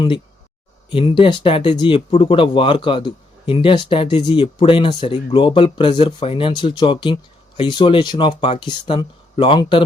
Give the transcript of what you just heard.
ఉంది. India strategy ఎప్పుడు కూడా వార్ కాదు. ఇండియా స్ట్రాటజీ ఎప్పుడైనా సరే global pressure, financial choking, isolation of Pakistan, long term.